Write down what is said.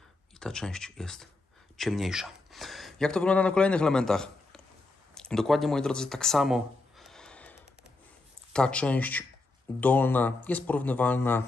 I ta część jest ciemniejsza. Jak to wygląda na kolejnych elementach? Dokładnie, moi drodzy, tak samo. Ta część dolna jest porównywalna.